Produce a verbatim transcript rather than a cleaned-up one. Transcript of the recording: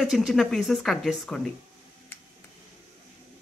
చిన్న చిన్న pieces cut చేసుకోండి.